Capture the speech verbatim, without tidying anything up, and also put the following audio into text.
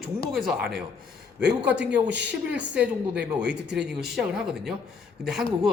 종목에서 안 해요. 외국 같은 경우 십일 세 정도 되면 웨이트 트레이닝을 시작을 하거든요. 근데 한국은